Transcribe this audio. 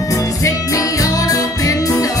Set me on up in the